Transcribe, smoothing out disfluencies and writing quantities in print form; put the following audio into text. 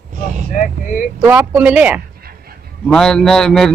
तो आपको मिले हैं? मैंने मेरे।